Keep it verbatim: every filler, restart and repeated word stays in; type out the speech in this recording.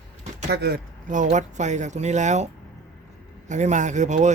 ถ้าเกิดเราวัดไฟจากตรงนี้แล้วไฟไม่มาคือ power.